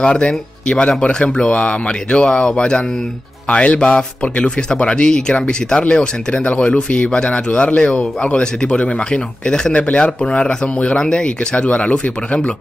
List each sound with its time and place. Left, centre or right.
0.0 s a man's voice: centre